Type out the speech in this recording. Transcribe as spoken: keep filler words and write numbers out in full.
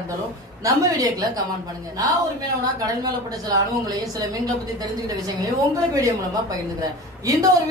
இருந்தாலும் நம்ம வீடியோக்களை கமெண்ட் பண்ணுங்க. நான் ஒரு மீனவனா கடல் மேல பட்ட சில அனுபவங்களையும் சில மீன்களை பத்தி தெரிஞ்சுக்கிட்ட விஷயங்களையும் உங்களுக்கு வீடியோ மூலமா பகிர்ந்துக்கிறேன். இந்த ஒரு.